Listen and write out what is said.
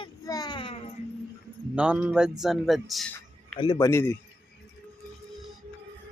Non veg and veg ಅಲ್ಲಿ ಬಂದಿದ್ದೀವಿ.